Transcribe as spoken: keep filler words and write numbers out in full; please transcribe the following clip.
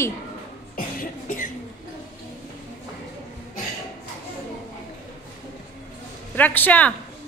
Raksha.